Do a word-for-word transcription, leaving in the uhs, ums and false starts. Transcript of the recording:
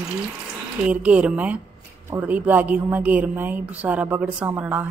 फिर घेर में और इब आ गई हूँ मैं घेर में, इब सारा बगड़ सामरना।